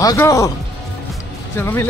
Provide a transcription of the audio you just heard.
भागो, चलो मिले।